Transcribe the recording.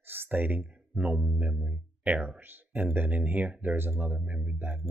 stating no memory errors. And then in here, there is another memory diagnosis.